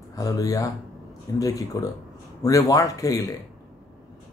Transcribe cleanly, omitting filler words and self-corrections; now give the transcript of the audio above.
ஹல்லேலூயா. இன்றைக்கு கூட உன்னுடைய வாழ்க்கையிலே.